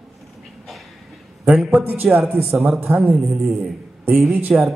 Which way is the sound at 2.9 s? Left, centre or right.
Right.